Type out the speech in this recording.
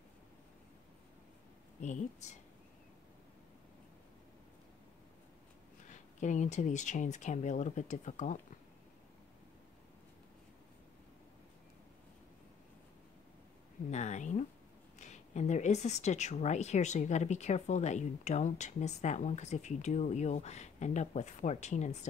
8. Getting into these chains can be a little bit difficult. 9. And there is a stitch right here, so you got to be careful that you don't miss that one, because if you do, you'll end up with 14 instead.